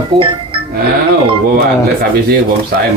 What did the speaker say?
ปู อ้าว บ่ว่างเลยครับพี่ซีผมสาย